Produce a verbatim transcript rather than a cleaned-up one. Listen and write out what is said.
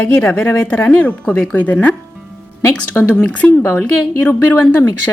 ರವೆ ರವೆ ಥರನೇ ರುಬ್ಕೋಬೇಕು ಇದನ್ನು. ನೆಕ್ಸ್ಟ್ ಒಂದು ಮಿಕ್ಸಿಂಗ್ ಬೌಲ್ಗೆ ಈ ರುಬ್ಬಿರುವಂಥ ಮಿಕ್ಸರ್.